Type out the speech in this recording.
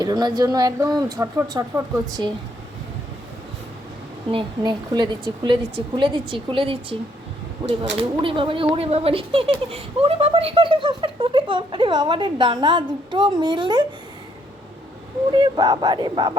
বেরোনোর জন্য একদম ছটফট ছটফট করছে। নে নে, খুলে দিচ্ছি, খুলে দিচ্ছি, খুলে দিচ্ছি, খুলে দিচ্ছি। ওরে বাবারে, ওরে বাবারে, ওরে বাবারে, ওরে বাবারে, ওরে বাবারে, ওরে বাবারে, বাবারে, ডানা দুটো মেলে, ওরে বাবারে বাবা।